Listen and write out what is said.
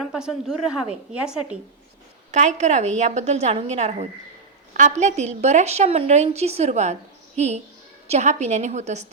पासून दूर राहावे यासाठी काय करावे याबद्दल जाणून घेणार आहोत. आपल्यातील बऱ्याचशा मंडळींची सुरुवात ही चहा पिण्याने होत असते.